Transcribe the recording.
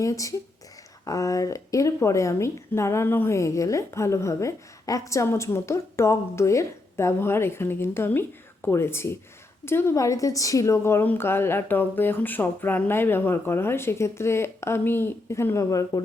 নিয়েছি। আর এরপরে আমি নাড়ানো হয়ে গেলে ভালোভাবে 1 চামচ মতো টক দইয়ের ব্যবহার এখানে কিন্তু আমি করেছি। যেহেতু বাড়িতে ছিল, গরমকাল, আর টক দই এখন সব রান্নায় ব্যবহার করা হয়, সেক্ষেত্রে আমি এখানে ব্যবহার করি।